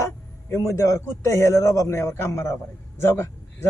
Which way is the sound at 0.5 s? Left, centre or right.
Left.